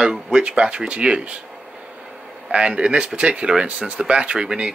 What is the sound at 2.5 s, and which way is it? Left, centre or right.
Speech, right.